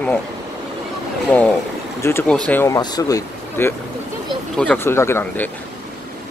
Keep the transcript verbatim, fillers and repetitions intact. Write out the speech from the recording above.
ももうじゅういち号線をまっすぐ行って到着するだけなんで。